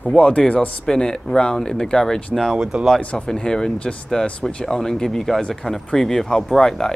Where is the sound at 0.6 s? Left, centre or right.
Left.